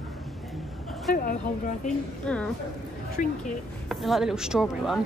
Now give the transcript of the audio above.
Photo holder, I think. Oh. Trinket. I like the little strawberry one.